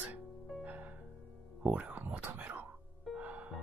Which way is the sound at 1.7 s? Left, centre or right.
Right.